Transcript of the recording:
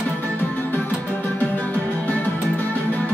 (no speech)